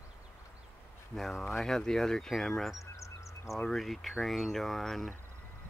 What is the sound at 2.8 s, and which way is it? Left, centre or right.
Duck, left.